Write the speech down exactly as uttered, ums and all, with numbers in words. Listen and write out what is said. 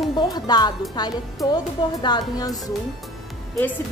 Um bordado, tá? Ele é todo bordado em azul. Esse